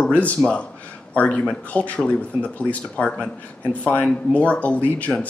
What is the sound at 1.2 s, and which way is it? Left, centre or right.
Speech, left.